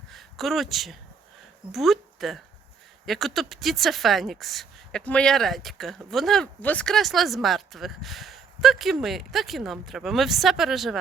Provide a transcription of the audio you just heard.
Коротше, будьте, як ото птиця Фенікс, як моя редька. Вона воскресла з мертвих. Так і ми, так і нам треба. Ми все переживемо.